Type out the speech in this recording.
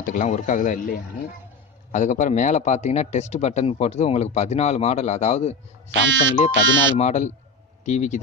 பார்த்துக்கலாம் ஒர்க் ஆகுதா இல்லையான்னு. அதுக்கப்புறம் மேலே பார்த்தீங்கன்னா டெஸ்ட் பட்டன் போட்டது உங்களுக்கு 14 மாடல், அதாவது சாம்சங்லேயே 14 மாடல் டிவிக்கு.